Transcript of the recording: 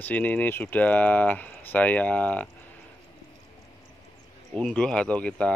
Sini ini sudah saya unduh atau kita